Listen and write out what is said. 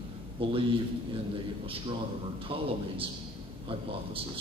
believed in the astronomer Ptolemy's hypothesis.